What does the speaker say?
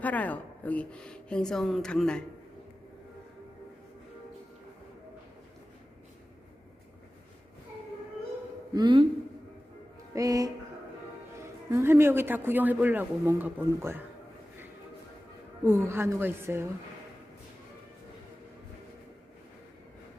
팔아요. 여기 횡성 장날. 응? 왜? 응, 할머니 여기 다 구경해 보려고 뭔가 보는 거야. 오, 한우가 있어요.